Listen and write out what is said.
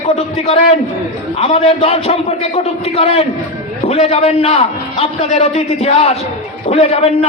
কটূক্তি করেন, আমাদের দল সম্পর্কে কটূক্তি করেন, ভুলে যাবেন না আপনাদের অতীত ইতিহাস, ভুলে যাবেন না।